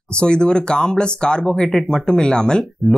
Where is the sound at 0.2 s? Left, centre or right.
Centre.